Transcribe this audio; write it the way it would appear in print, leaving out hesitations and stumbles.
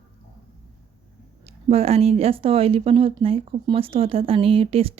बघ, आणि जास्त ऑइली पण होत नाही, खूप मस्त होतात आणि टेस्टी.